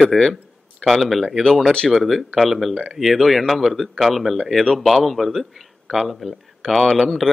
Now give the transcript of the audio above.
காலம் இல்லை. ஏதோ உணர்ச்சி வருது, காலம் இல்லை. ஏதோ எண்ணம் வருது, காலம் இல்லை. ஏதோ பாவம் வருது, காலம் இல்லை. காலம்ன்ற.